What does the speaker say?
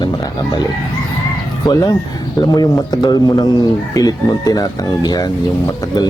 Na makakabalik. Ko alam mo yung matagal mo nang pilit mong tinatanggihan, yung matagal.